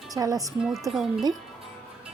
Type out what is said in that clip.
చాలా స్మూత్గా ఉంది.